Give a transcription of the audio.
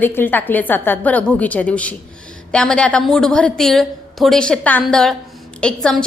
देखील टाकले जातात बरं भोगीच्या दिवशी. त्यामध्ये आता मूठभर तीळ, थोडेसे तांदळ, एक चमचा.